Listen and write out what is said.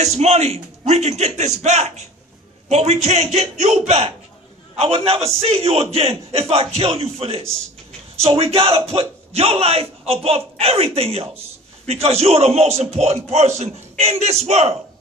This money, we can get this back, but we can't get you back. I will never see you again if I kill you for this. So we got to put your life above everything else because you are the most important person in this world.